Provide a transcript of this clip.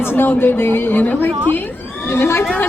지나온들 내일 예매 화이팅! 예매 화이팅.